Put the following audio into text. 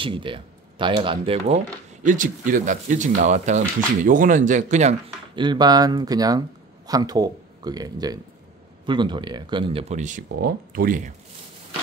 돼요. 다이아가 안 되고 일찍 나왔다가 부식이. 요거는 이제 그냥 일반 그냥 황토, 그게 이제 붉은 돌이에요. 그거는 이제 버리시고 돌이에요.